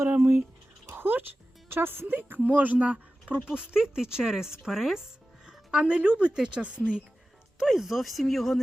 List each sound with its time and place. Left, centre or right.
0.1 s a woman's voice: right
0.9 s dog: right
1.7 s a woman's voice: right; by 7.0 s centre
7.6 s speech: centre